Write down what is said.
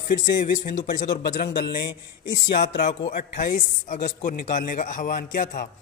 फिर से विश्व हिंदू परिषद और बजरंग दल ने इस यात्रा को 28 अगस्त को निकालने का आह्वान किया था।